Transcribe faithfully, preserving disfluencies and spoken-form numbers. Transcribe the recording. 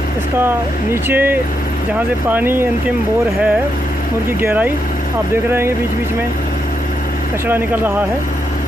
इसका नीचे जहाँ से पानी अंतिम बोर है उनकी गहराई आप देख रहे हैं, बीच बीच में कचरा निकल रहा है।